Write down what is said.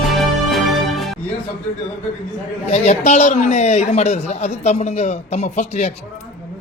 ಏನು ಸಬ್ಜೆಕ್ಟ್ ಎದ್ರ ಬಗ್ಗೆ ನೀವು? ಯತ್ನಾಳ್ ಅವರು ನಿನ್ನೆ ಇದು ಮಾಡಿದ್ರು ಸರ್, ಅದು ತಮ್ಮ ಫಸ್ಟ್ ರಿಯಾಕ್ಷನ್.